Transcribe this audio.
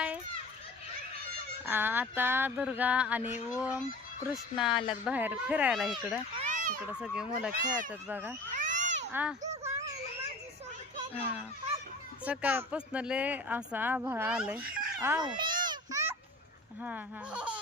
आता दुर्गा आणि ओम कृष्णा आल्यात बाहेर फिरायला. इकडं इकडं सगळे मुलं खेळतात बघा. आ हा. सकाळपासून लय असं आभाळ आलंय. आव हा हा.